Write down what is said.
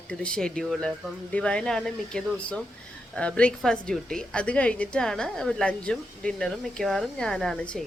ഒരു ഷെഡ്യൂള്. അപ്പം ഡിവൈനാണ് മിക്ക ദിവസവും ബ്രേക്ക്ഫാസ്റ്റ് ഡ്യൂട്ടി. അത് കഴിഞ്ഞിട്ടാണ് ലഞ്ചും ഡിന്നറും മിക്കവാറും ഞാനാണ് ചെയ്യുന്നത്.